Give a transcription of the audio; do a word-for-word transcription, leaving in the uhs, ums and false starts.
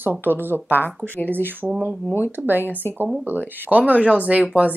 São todos opacos e eles esfumam muito bem, assim como o blush. Como eu já usei o pozinho